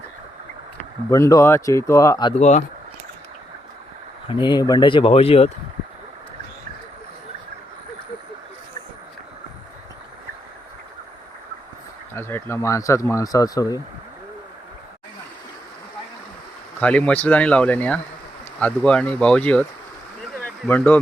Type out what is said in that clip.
बंडो हा, चैतो हा, आदगो हा आणि बंड्याचे भाऊजी आहेत. या साईडला माणसाच माणसा सगळे. खाली मच्छरदाणी लावल्याने हा आदगो आणि भाऊजी आहेत. बंडो.